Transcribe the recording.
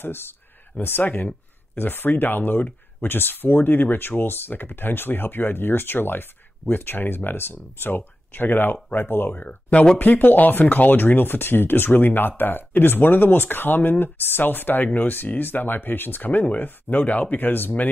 And the second is a free download, which is 4 daily rituals that could potentially help you add years to your life with Chinese medicine. So check it out right below here. Now, what people often call adrenal fatigue is really not that. It is one of the most common self-diagnoses that my patients come in with, no doubt, because many